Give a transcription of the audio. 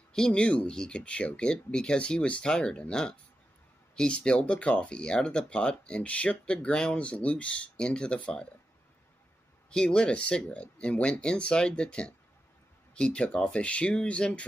He knew he could choke it because he was tired enough. He spilled the coffee out of the pot and shook the grounds loose into the fire. He lit a cigarette and went inside the tent. He took off his shoes and